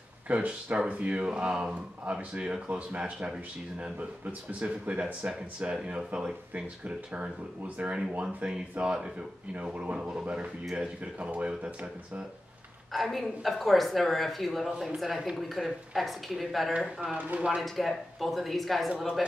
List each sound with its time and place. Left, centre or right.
0.3 s speech: right
4.2 s speech: right; by 12.3 s centre
12.9 s speech: centre
17.2 s speech: right
17.6 s speech: centre